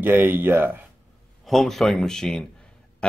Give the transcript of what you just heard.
a home sewing machine.